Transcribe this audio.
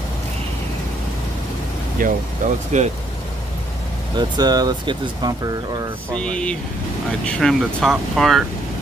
Yo, that looks good. Let's get this bumper or see. I trimmed the top part.